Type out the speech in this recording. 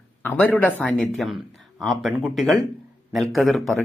അവരുടെ സാന്നിധ്യം, ആ പെൺകുട്ടികൾ നെൽക്കതിർ.